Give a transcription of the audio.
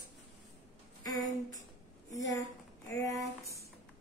And the rats.